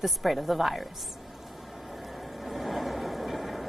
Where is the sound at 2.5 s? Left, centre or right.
Centre.